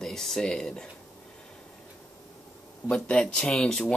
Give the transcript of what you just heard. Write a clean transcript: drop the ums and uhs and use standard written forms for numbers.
They said. But that changed.